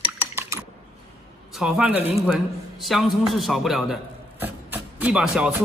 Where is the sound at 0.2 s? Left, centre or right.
Centre.